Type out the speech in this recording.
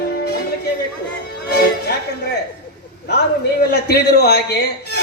ನಂಬಲಿಕ್ಕೆ ಬೇಕು. ಯಾಕಂದ್ರೆ ನಾನು ನೀವೆಲ್ಲ ತಿಳಿದಿರುವ ಹಾಗೆ.